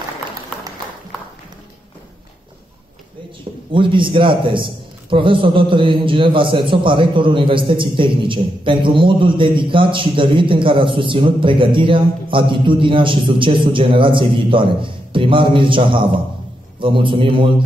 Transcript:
Deci, Urbis Grates, profesor dr. Inginer Vasile Țopa, rectorul Universității Tehnice, pentru modul dedicat și dăruit în care ați susținut pregătirea, atitudinea și succesul generației viitoare. Primar Mircea Hava. Vă mulțumim mult!